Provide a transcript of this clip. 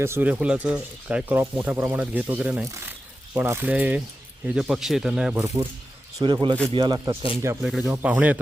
सूर्यफुलाचं काय क्रॉप मोठ्या प्रमाणात घेत वगैरे नाही, पण आपले हे जे पक्षी आहेत त्यांना भरपूर सूर्यफुलाच्या बिया लागतात, कारण की आपल्या इकडे जेव्हा पाहुणे येतात.